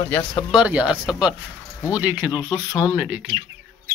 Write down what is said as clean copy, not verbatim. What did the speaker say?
यार सब्र यार सब्र। वो देखें दोस्तों, सामने देखें।